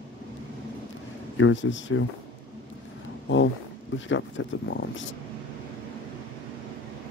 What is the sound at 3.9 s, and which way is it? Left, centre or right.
Speech, left.